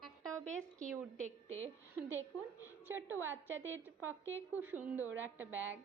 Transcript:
একটাও বেশ কিউট দেখতে। দেখুন, ছোট্ট বাচ্চাদের পক্ষে খুব সুন্দর একটা ব্যাগ।